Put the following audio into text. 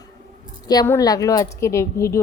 কেমন লাগলো আজকের ভিডিও?